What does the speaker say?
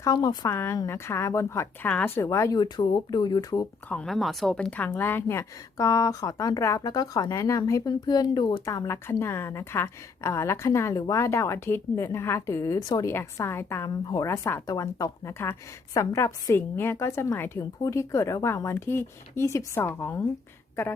เข้ามาฟังนะคะบนพอดแคสต์หรือว่า YouTube ดู YouTube ของแม่หมอโซเป็นครั้งแรกเนี่ย ก็ขอต้อนรับแล้วก็ขอแนะนำให้เพื่อนๆดูตามลัคนานะคะ ลัคนาหรือว่าดาวอาทิตย์นะคะหรือ zodiac sign ตามโหราศาสตร์ตะวันตกนะคะสำหรับสิงห์เนี่ยก็จะหมายถึงผู้ที่เกิดระหว่างวันที่ 22 กร